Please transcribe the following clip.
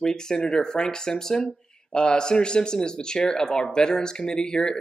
Week, Senator Frank Simpson. Senator Simpson is the chair of our Veterans Committee here.